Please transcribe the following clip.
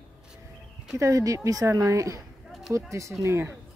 Kita bisa naik boat di sini ya.